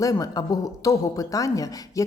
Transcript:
Або того питання,